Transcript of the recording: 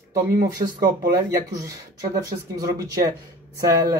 To mimo wszystko, jak już przede wszystkim zrobicie cel.